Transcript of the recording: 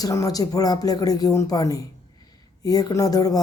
श्रमाचे फळ आपल्याकडे घेऊन पाहणे. एक ना धड.